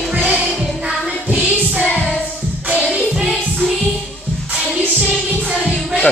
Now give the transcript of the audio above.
Breaking, I'm in pieces. Baby, fix me, and you shake me till you break.